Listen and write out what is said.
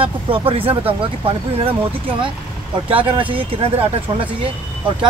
आपको proper reason बताऊंगा कि पानीपुरी नरम होती क्यों है और क्या करना चाहिए, कितना देर आटा छोड़ना चाहिए और क्या।